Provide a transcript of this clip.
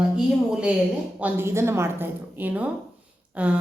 ಈ ಮೂಲೆಯಲ್ಲಿ ಒಂದು ಇದನ್ನು ಮಾಡ್ತಾಯಿದ್ರು, ಏನು?